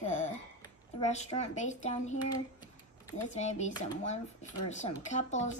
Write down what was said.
The restaurant base down here. This may be someone for some couples.